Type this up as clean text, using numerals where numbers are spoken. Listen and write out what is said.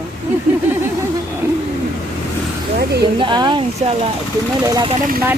പിന്നെ ഇൻഷാ അല്ലാ. പിന്നെ ലൈലാക്കാന്റെ ഉമ്മാന്റെ.